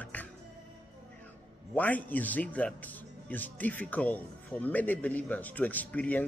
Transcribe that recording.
Why is it that it's difficult for many believers to experience